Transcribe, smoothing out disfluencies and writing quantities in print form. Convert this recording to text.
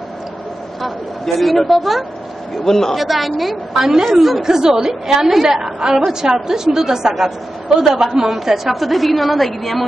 Senin baban Bunun ya da annen? Annem kız oğlu. Annem de araba çarptı. Şimdi o da sakat. O da bakma muhtaç. Haftada bir gün ona da gideyim.